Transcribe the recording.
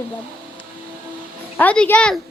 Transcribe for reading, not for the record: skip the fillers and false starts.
Hadi gel.